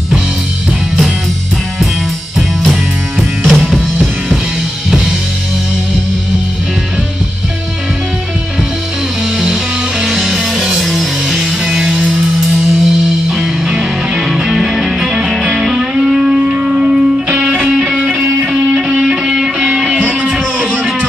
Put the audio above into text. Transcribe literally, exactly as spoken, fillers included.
Coleman Sproles on guitar.